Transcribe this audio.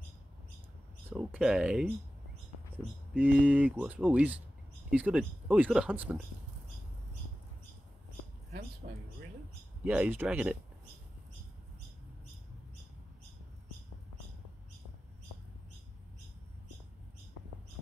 It's okay. It's a big wasp. Oh, he's got a huntsman. Huntsman, really? Yeah, he's dragging it.